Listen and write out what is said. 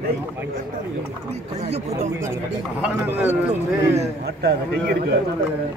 ஆளுநர் வந்து ஒரு.